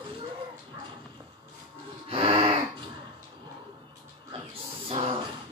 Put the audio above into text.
Are you so?